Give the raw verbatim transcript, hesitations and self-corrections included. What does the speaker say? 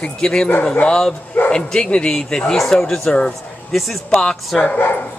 Could give him the love and dignity that he so deserves. This is Boxer.